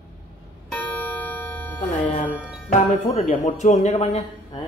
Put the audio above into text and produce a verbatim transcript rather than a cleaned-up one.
Con này ba mươi phút là điểm một chuông nhé các bác nhé. Đấy.